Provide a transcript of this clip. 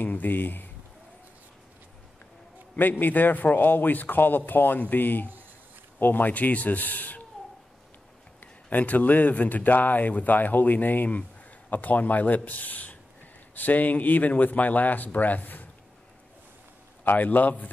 Thee. Make me therefore always call upon Thee, O my Jesus, and to live and to die with Thy holy name upon my lips, saying even with my last breath, I love